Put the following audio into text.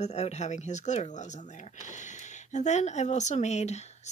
Without having his glitter gloves on there. And then I've also made